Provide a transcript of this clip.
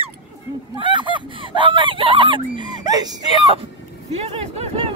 Oh mein Gott! Ich stirb! Tiere ist noch schlimmer.